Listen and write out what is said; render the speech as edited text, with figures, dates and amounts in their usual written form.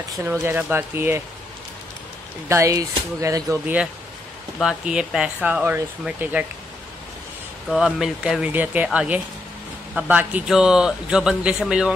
वगैरह, बाकी ये डाइस वगैरह जो भी है, बाकी ये पैसा और इसमें टिकट। तो अब मिलते हैं वीडियो के आगे। अब बाकी जो बंदे से मिलवाऊँ।